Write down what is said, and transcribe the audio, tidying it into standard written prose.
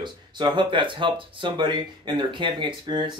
So I hope that's helped somebody in their camping experiences.